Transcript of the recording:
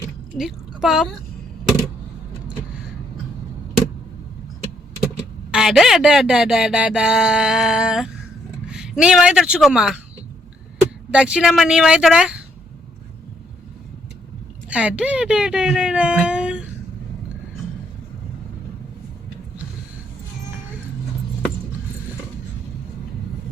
Pop. அட அட அட அட அட அட. நீ வாய் தொடச்சுக்கோமா தட்சிணாம்மா, நீ வாய் தொட. அட அட அட அட, அட.